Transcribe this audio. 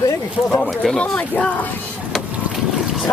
Oh my goodness. Oh my gosh.